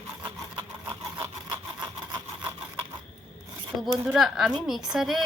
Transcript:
তো বন্ধুরা, আমি মিক্সারে